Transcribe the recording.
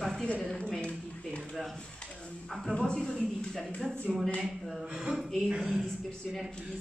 Partire dai documenti per. A proposito di digitalizzazione e di dispersione archivistica,